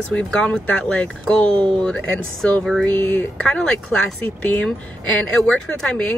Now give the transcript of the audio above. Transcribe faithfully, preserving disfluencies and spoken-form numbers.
We've gone with that like gold and silvery, kind of like classy theme, and it worked for the time being.